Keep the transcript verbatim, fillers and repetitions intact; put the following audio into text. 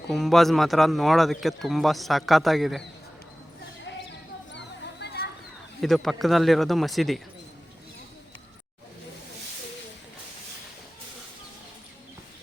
ಗುಂಬಜ್ ಮಾತ್ರ ನೋಡೋದಕ್ಕೆ ತುಂಬ ಸಖತ್ತಾಗಿದೆ. ಇದು ಪಕ್ಕದಲ್ಲಿರೋದು ಮಸೀದಿ.